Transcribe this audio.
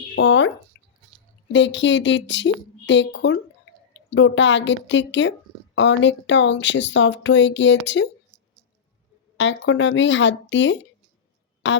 পর দেখিয়ে দিচ্ছি। দেখুন, ডোটা আগের থেকে অনেকটা অংশে সফট হয়ে গিয়েছে। এখন আমি হাত দিয়ে।